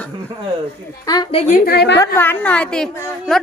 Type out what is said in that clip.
อ่ะเด็กหญิงไทยบ้าน รสหวานหน่อยติรส